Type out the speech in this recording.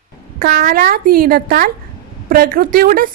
കാലാധീനത്താൽ പ്രകൃതിയുടെ.